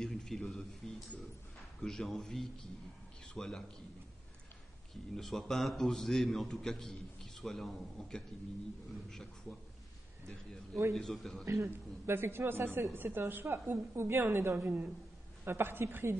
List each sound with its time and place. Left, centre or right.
0.0 s a man's voice: centre
5.1 s a man's voice: centre
10.2 s a man's voice: centre
11.4 s speech: right